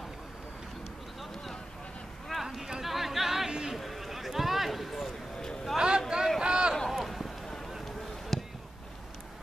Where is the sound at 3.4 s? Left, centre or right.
Right.